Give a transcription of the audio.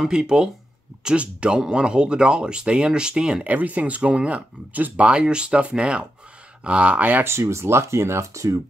Some people just don't want to hold the dollars. They understand everything's going up. Just buy your stuff now. I actually was lucky enough to